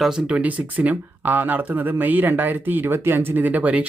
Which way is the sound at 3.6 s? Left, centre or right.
Right.